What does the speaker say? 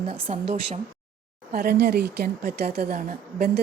സന്തോഷം പറഞ്ഞറിയിക്കാൻ പറ്റാത്തതാണ്.